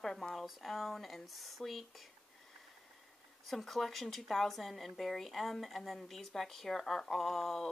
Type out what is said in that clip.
Our Model's Own and Sleek, some Collection 2000 and Barry M, and then these back here are all